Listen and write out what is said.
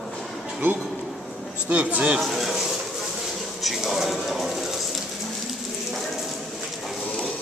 Դուք ստեղ ձեր չի կարելի։